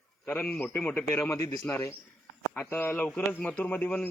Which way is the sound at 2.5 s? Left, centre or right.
Left.